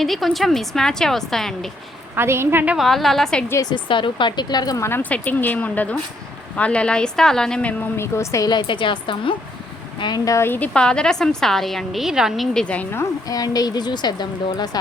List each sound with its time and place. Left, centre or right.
0.0 s a woman's voice: centre
2.1 s a woman's voice: right
2.7 s a woman's voice: centre
3.8 s a woman's voice: left
4.8 s a woman's voice: left
7.9 s a woman's voice: left
8.4 s a woman's voice: left
10.0 s speech: left
10.4 s speech: left
10.8 s a woman's voice: centre
12.5 s a woman's voice: centre
13.2 s speech: left